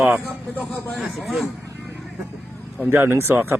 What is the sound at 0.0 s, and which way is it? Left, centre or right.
Speech, right.